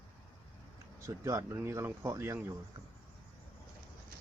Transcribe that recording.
สุดยอดตรงนี้กำลังเพาะเลี้ยงอยู่ครับ